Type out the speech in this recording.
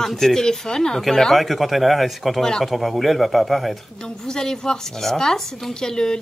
Un petit téléphone. Donc elle n'apparaît que quand elle arrête. Quand on va rouler, elle ne va pas apparaître. Donc vous allez voir ce qui se passe. Donc il y a le